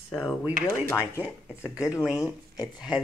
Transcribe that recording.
So we really like it. It's a good length. It's heavy.